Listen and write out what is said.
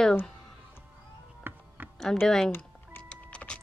I'm doing.